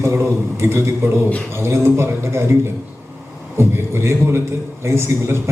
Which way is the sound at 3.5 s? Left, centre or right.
Right.